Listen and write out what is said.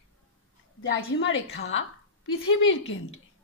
দ্রাঘিমা রেখা পৃথিবীর কেন্দ্রে।